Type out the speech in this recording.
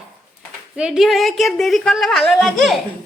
Ready হয়ে কি আর দেরি করলে ভালো লাগে?